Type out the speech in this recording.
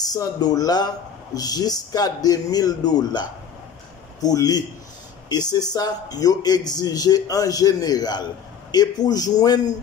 100 dola jiska 2000 dola pou li. E se sa yo egzije an jeneral. E pou jwenn.